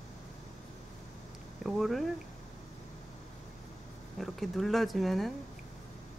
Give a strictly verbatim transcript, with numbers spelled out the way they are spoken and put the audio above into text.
요거를 이렇게 눌러주면은.